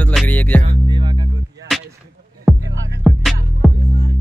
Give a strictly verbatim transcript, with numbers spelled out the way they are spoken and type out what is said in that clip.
लग रही है एक जगह।